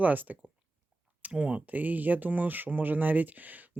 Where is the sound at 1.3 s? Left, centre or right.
Right.